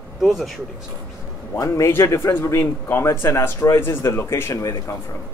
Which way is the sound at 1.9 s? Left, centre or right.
Left.